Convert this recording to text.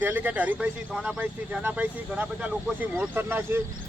Delegate Haribhai છે, થોનાભાઈ છે, જાનાભાઈ છે, ઘણા બધા લોકો છે, મોડસરના છે.